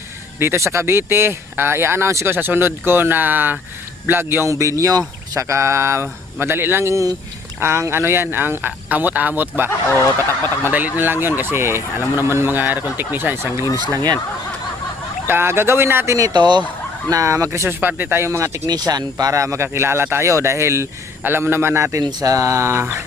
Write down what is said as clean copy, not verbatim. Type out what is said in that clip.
Dito sa Cavite, i-announce ko sa sunod ko na vlog yung venue. Saka madali lang ang ano yan, ang amot-amot ba o patak-patak, madali na lang yun kasi alam mo naman mga aircon technician, isang linis lang yan. Gagawin natin ito na mag-Christmas party tayo mga technician para magkakilala tayo dahil alam naman natin sa